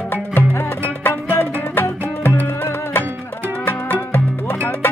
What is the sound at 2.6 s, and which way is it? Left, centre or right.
Music, left.